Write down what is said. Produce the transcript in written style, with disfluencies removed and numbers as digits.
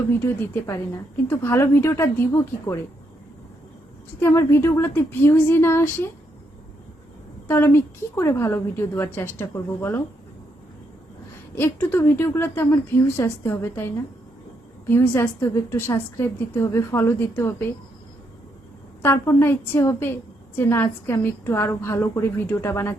Video দিতে পারি না, কিন্তু ভালো ভিডিওটা দিব কি করে? যদি আমার ভিডিওগুলোতে ভিউজই না আসে, তাহলে আমি কি করে ভালো ভিডিও দেওয়ার চেষ্টা করব বলো? একটু তো ভিডিওগুলোতে আমার ভিউজ আসতে হবে, তাই না? ভিউজ আসতে হবে, একটু সাবস্ক্রাইব দিতে হবে, ফলো দিতে হবে, তারপর না ইচ্ছে হবে যে না আজকে আমি একটু আরও ভালো করে ভিডিওটা বানাচ্ছি।